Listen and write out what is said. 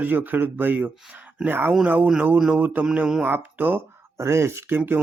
કરજો ખેડૂત ભાઈઓ. અને આવું ને આવું નવું નવું તમને હું આપતો રહીશ, કેમ કે.